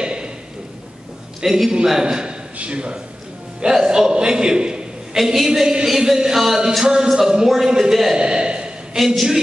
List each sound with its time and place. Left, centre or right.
0.0 s a sound: right
1.4 s speech: centre
2.5 s a man's voice: right
5.1 s speech: centre
8.2 s a sound: right
8.9 s speech: centre